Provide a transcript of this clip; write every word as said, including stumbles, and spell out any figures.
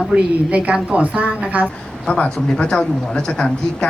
บุรีในการก่อสร้างนะคะ พระบาทสมเด็จพระเจ้าอยู่หัวรัชกาลที่